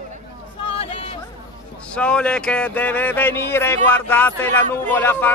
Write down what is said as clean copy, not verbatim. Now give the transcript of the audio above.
Sole! Sole che deve venire, guardate la nuvola.